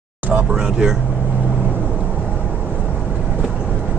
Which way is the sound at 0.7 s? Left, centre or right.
Centre.